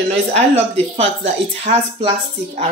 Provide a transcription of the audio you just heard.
I love the fact that it has plastic.